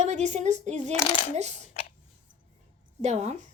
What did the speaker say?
İzlemediyseniz izleyebilirsiniz. Devam.